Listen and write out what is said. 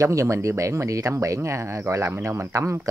Giống như mình đi biển, mình đi tắm biển, gọi là mình tắm.